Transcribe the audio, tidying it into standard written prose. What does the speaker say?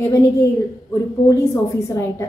യവനികയിൽ ഒരു പോലീസ് ഓഫീസറായിട്ട്.